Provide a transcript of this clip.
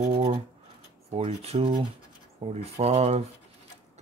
4, 42, 45.